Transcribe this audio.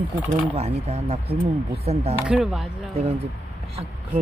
굶고 그러는 거 아니다. 나 굶으면 못 산다. 그래, 맞아. 내가 이제 막 그런.